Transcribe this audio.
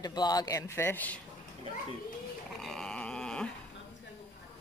To vlog and fish.